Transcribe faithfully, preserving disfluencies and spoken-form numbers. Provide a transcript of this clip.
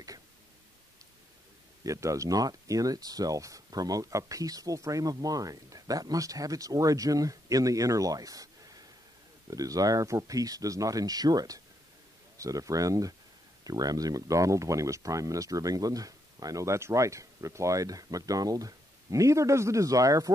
It does not in itself promote a peaceful frame of mind. That must have its origin in the inner life. The desire for peace does not ensure it, said a friend to Ramsay MacDonald when he was Prime Minister of England. I know that's right, replied MacDonald. Neither does the desire for